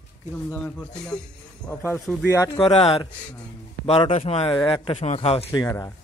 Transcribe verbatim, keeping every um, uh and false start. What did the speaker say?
কিরম দামে পড়ছিলাম? কপাল সুদি আট করার বারোটার সময় একটার সময় খাওয়া সিঙ্গারা।